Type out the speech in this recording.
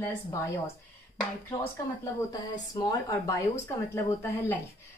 Plus BIOS. माइक्रोस का मतलब होता है स्मॉल और बायोस का मतलब होता है लाइफ।